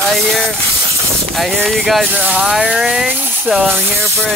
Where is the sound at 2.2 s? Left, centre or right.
Right.